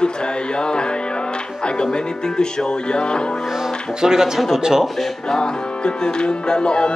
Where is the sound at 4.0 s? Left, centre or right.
Centre.